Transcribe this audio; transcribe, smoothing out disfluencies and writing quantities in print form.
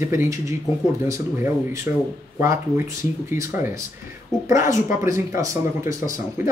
Independente de concordância do réu, isso é o 485 que esclarece. O prazo para apresentação da contestação. Cuidado.